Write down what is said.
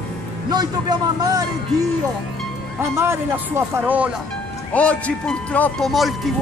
Noi dobbiamo amare Dio, amare la sua parola. Oggi purtroppo molti